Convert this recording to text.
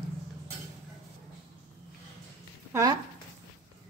Ha?